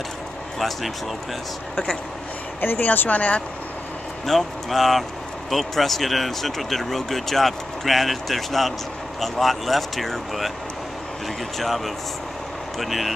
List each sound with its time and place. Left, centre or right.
0.6 s speech: centre
2.6 s speech: left
4.3 s speech: centre
11.5 s speech: centre